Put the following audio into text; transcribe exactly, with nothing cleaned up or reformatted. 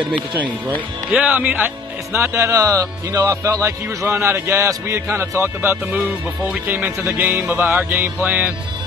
To make the change, right? Yeah, I mean, I, it's not that, uh, you know, I felt like he was running out of gas. We had kind of talked about the move before we came into the game, about our game plan.